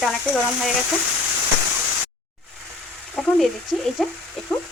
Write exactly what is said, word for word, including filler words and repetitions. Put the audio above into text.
অনেকটাই গরম হয়ে গেছে। এখন দিয়ে দিচ্ছি এই যে একটু।